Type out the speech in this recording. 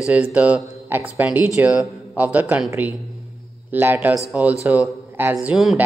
This is the expenditure of the country. Let us also assume